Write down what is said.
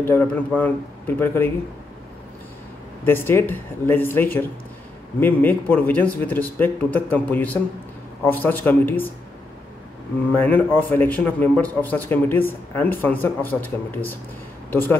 Development plan prepare करेगी। The state legislature may make provisions with respect to the composition of such committees, manner of election of members of such committees and function of such committees. तो उसका